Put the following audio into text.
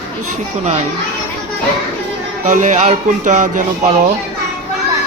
শিখো নাই। তাহলে আর কোনটা যেন পারো?